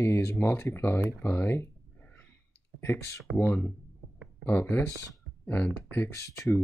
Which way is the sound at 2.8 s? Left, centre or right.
Left.